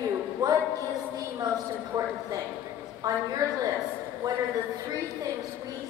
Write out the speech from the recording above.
What is the most important thing on your list? What are the three things we